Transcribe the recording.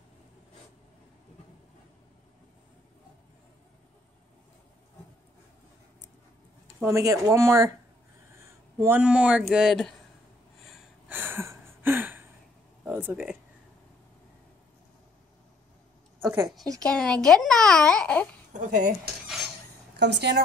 Let me get one more good. Oh, it's okay. Okay. She's getting a good night. Okay. Come stand over.